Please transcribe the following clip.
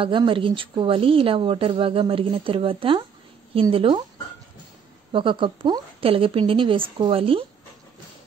బాగా మరిగించుకోవాలి. ఇలా వాటర్ బాగా మరిగిన తర్వాత ఇందులో ఒక కప్పు తెలగపిండిని వేసుకోవాలి.